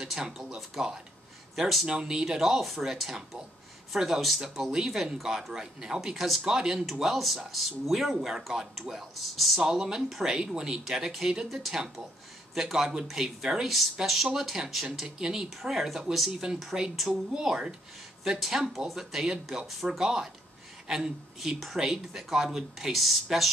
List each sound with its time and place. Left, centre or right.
0.0 s speech: centre
1.9 s speech: centre
6.1 s speech: centre
6.4 s a woman's voice: centre